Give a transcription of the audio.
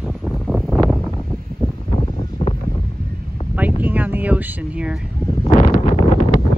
Biking on the ocean here.